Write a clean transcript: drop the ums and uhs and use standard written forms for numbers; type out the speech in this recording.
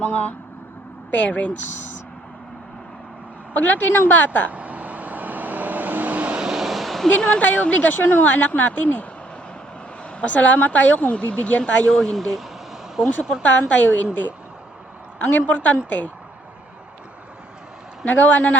Mga parents. Paglaki ng bata, hindi naman tayo obligasyon ng mga anak natin eh. Pasalamat tayo kung bibigyan tayo o hindi. Kung suportahan tayo o hindi. Ang importante, nagawa na.